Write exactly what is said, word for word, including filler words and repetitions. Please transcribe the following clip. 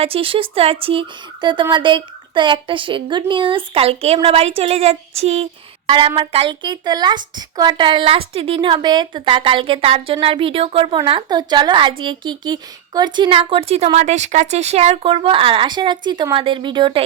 আছি, সুস্থ আছি। তো তোমাদের তো একটা গুড নিউজ, কালকে আমরা বাড়ি চলে যাচ্ছি। আর আমার কালকেই তো last quarter, last দিন হবে, তো তা কালকে তার জন্য আর ভিডিও করব না। তো চলো আজকে কি কি করছি না করছি তোমাদের কাছে শেয়ার করব। আর আশা রাখছি তোমাদের ভিডিওটা।